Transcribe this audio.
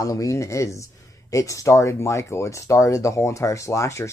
Halloween is. It started Michael. It started the whole entire slasher.